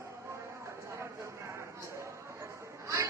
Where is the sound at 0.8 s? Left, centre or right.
Right.